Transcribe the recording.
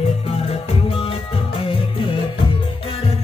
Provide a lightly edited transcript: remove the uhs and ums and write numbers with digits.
Ngerti watake gedhe.